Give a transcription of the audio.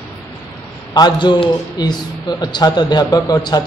आज जो इस छात्र अध्यापक और छात्र।